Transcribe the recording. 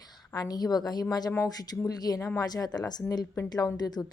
आणि ही बघा, ही माझ्या मावशीची मुलगी आहे ना, माझ्या हाताला असं नेलपेंट लावून देत होती.